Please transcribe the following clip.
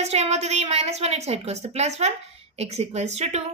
ఏమవుతుంది? -1 ఇటు సైడ్కి వస్తే +1, x equals to 2.